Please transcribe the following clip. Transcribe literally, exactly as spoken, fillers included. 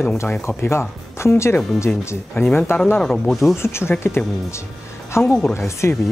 농장의 커피가 품질의 문제인지 아니면 다른 나라로 모두 수출을 했기 때문인지 한국으로 잘 수입이.